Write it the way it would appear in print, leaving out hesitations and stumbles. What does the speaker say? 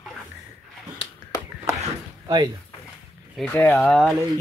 آئی لے۔ بیٹے حال۔